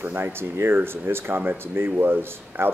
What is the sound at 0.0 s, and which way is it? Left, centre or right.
Speech, right.